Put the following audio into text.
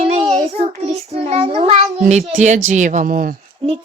యేసుక్రీస్తునందు నిత్య జీవము.